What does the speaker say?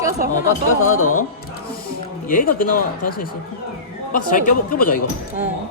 껴서 박스 껴서 하나 더. 얘가 그나마 가능성 있어. 박스 잘 껴보자 이거. 어.